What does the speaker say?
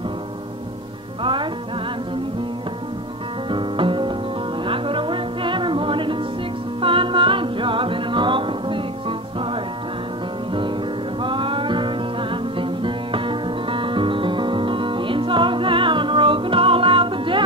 Hard times in here. When I go to work every morning at 6, I find my job in an awful fix. It's hard times in here, hard times in here. Ends all down, roping all out, the devil.